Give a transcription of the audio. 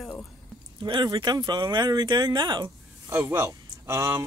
Where have we come from and where are we going now? Oh, well,